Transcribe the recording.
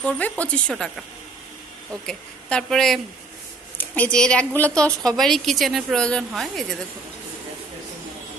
পড়বে 2500 টাকা। ওকে, তারপরে এই যে এই র্যাকগুলো তো সবারই কিচেনের প্রয়োজন হয়। এই যে দেখুন।